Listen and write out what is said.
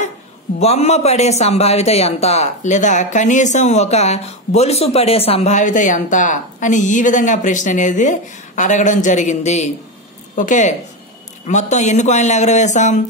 బొమ్మ పడే సంభావ్యత ఎంత, లేదా కనీసం ఒక బొలుసు పడే సంభావ్యత ఎంత అని ఈ విధంగా ప్రశ్న అనేది అడగడం జరిగింది. ఓకే, మొత్తం ఎన్ని కాయిన్లు ఎగరవేశాం?